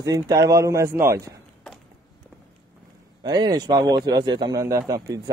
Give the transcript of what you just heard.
Az intervallum ez nagy. Mert én is már volt, hogy azért nem rendeltem pizzát.